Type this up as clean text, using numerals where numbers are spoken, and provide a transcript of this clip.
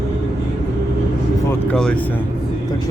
Фоткалися. Так що.